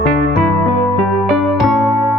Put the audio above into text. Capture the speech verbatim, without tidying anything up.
(no speech)